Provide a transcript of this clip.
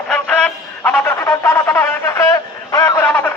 ফেলছেন, আমাদের জীবন তামা তামা হয়ে গেছে। দয়া করে আমাদের।